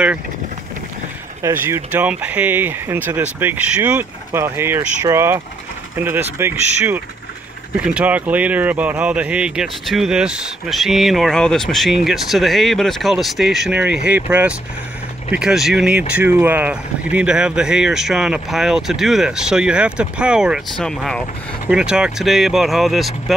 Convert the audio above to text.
As you dump hay into this big chute, well, hay or straw into this big chute. We can talk later about how the hay gets to this machine or how this machine gets to the hay, but it's called a stationary hay press because you need to have the hay or straw in a pile to do this. So you have to power it somehow. We're going to talk today about how this belt